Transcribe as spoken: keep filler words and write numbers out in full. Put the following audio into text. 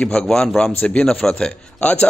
भगवान राम से भी नफरत है। आचार्य।